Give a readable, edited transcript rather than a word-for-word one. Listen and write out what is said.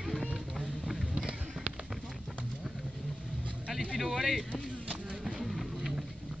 Allez Philo, allez.